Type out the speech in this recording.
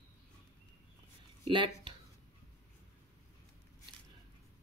Let.